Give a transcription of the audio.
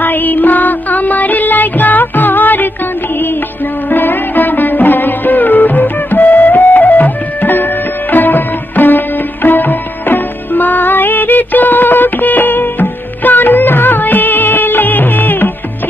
I মা আমার লাইগা আর কাঁদিস না। মায়ের চোখে কান্না এলে।